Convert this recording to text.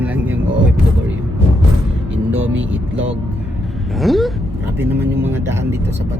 Lang yung OFW. Indomie, itlog. Grabe naman yung mga daan dito sa.